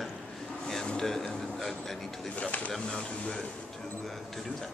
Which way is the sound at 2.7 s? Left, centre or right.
Centre.